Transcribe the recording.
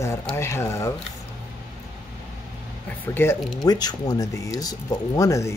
That I have, I forget which one of these, but one of